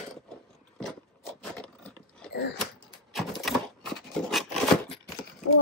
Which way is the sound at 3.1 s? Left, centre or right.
Centre.